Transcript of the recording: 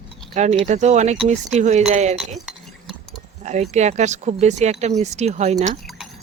কারণ এটা তো অনেক মিষ্টি হয়ে যায় আর কি। আর এই ক্র্যাকার্স খুব বেশি একটা মিষ্টি হয় না।